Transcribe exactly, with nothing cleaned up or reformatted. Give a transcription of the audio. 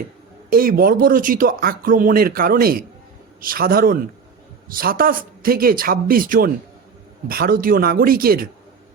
এই বর্বরোচিত আক্রমণের কারণে সাধারণ সাতাশ থেকে ছাব্বিশ জন ভারতীয় নাগরিকের।